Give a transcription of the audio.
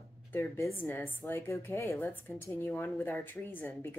their business. Like, okay, let's continue on with our treason because